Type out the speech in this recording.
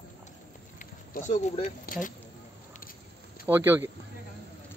பசுவை கூப்பிடு. Okay okay.